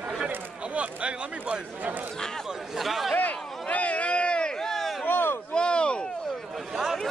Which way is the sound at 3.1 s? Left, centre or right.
Left.